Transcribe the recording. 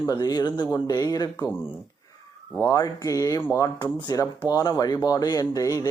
என்பது இருந்து கொண்டே இருக்கும். வாழ்க்கையை மாற்றும் சிறப்பான வழிபாடு என்றே இதை.